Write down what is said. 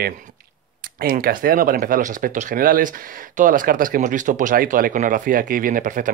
En castellano, para empezar los aspectos generales. Todas las cartas que hemos visto, pues ahí toda la iconografía aquí viene perfectamente.